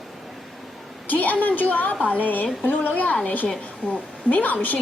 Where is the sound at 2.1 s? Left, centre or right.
Left.